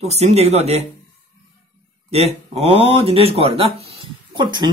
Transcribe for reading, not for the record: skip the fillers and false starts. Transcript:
འདུག་ཟིན་བསྡད་ཀྱི་འདུག་དེ། དེ། འོ་དེ་འདྲ་ཞིག་དགོས་རེད་ད། ཁོ་དྲོད།